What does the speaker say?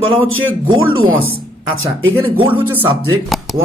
বলা হচ্ছে গোল্ড ওয়াজ, আচ্ছা এখানে গোল্ড হচ্ছে সাবজেক্ট,